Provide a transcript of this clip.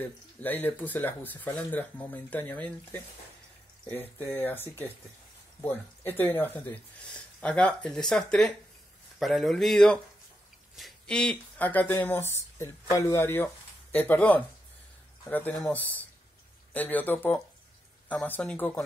Ahí le puse las bucefalandras momentáneamente. Así que bueno, este viene bastante bien. Acá el desastre para el olvido. Y acá tenemos el paludario. Perdón. Acá tenemos el biotopo amazónico con